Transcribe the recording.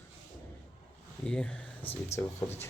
І звідси виходить.